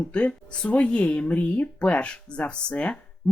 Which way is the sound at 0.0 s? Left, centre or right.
Left.